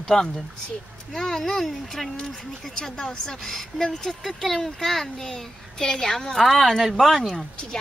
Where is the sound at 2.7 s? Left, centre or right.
Centre.